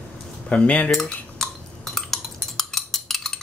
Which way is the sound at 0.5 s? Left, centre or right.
Left.